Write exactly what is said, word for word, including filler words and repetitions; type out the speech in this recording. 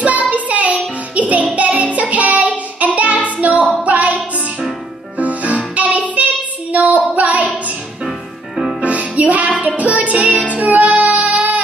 Well be saying you think that it's okay, and that's not right. And if it's not right, you have to put it right.